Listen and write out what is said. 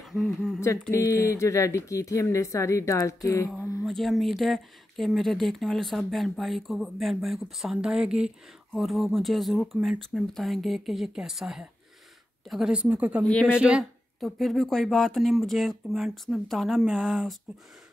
चटनी जो रेडी की थी हमने सारी डाल के। तो मुझे उम्मीद है कि मेरे देखने वाले सब बहन भाई को पसंद आएगी और वो मुझे ज़रूर कमेंट्स में बताएंगे कि ये कैसा है। अगर इसमें कोई कमी पेशी है तो फिर भी कोई बात नहीं, मुझे कमेंट्स में बताना, मैं उसको।